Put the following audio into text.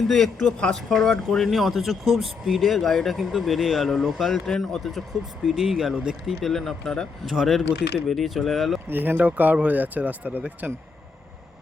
কিন্তু একটু fast forward করিনি, অথচ খুব স্পিডে গাড়িটা কিন্তু বেরিয়ে গেল। লোকাল ট্রেন অথচ খুব স্পিডেই গেল, দেখতেই পেলেন আপনারা, ঝড়ের গতিতে বেরিয়ে চলে গেল। এখানটাও কার্ভ হয়ে যাচ্ছে রাস্তাটা, দেখছেন।